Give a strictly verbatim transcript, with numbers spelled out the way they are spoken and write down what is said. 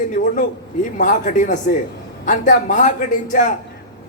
निवडणूक ही महाकठीण असते आणि त्या महाकठीणच्या.